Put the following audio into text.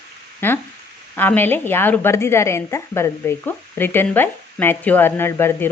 ಆಮೇಲೆ ಯಾರು ಬರೆದಿದ್ದಾರೆ ಅಂತ ಬರೆದಬೇಕು. Written by Matthew Arnold.